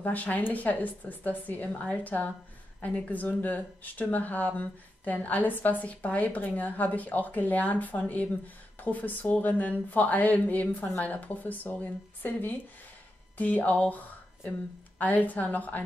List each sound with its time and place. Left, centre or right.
0.0 s speech: left
15.0 s speech: left